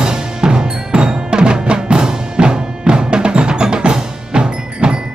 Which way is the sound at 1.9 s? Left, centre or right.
Right.